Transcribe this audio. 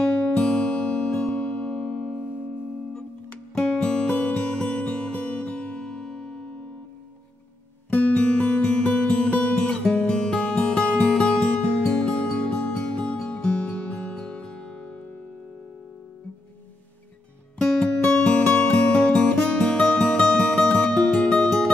(no speech)